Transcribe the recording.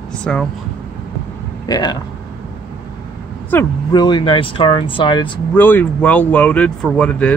So, yeah. It's a really nice car inside. It's really well loaded for what it